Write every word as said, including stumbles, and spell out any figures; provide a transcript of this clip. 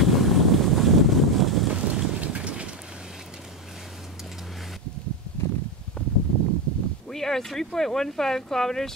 We are three point one five kilometers.